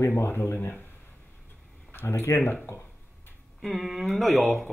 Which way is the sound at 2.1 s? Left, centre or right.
Left.